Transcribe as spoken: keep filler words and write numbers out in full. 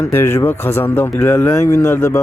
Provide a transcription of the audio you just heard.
Tecrübe kazandım. İlerleyen günlerde ben